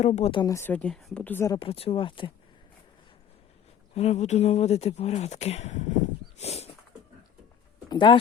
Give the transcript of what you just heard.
Робота на сьогодні. Буду зараз працювати. Зараз буду наводити порядки. Да.